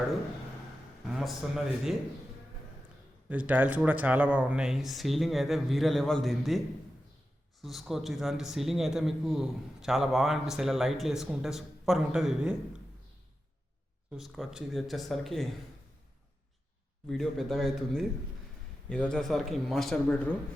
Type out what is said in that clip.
మస్తున్నది ఇది. ఇది టైల్స్ కూడా చాలా బాగున్నాయి. సీలింగ్ అయితే వీర లెవెల్ దీనిది చూసుకోవచ్చు. ఇదంటే సీలింగ్ అయితే మీకు చాలా బాగా అనిపిస్తుంది. ఇలా లైట్లు వేసుకుంటే సూపర్ ఉంటుంది ఇది చూసుకోవచ్చు. ఇది వచ్చేసరికి వీడియో పెద్దగా అవుతుంది. ఇది వచ్చేసరికి మాస్టర్ బెడ్రూమ్.